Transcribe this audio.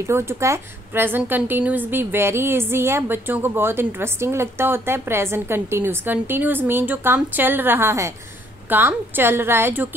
हो चुका है। प्रेजेंट कंटिन्यूस भी वेरी इजी है, बच्चों को बहुत इंटरेस्टिंग लगता होता है present continuous. Continuous mean जो काम चल रहा है, काम चल रहा है जो कि।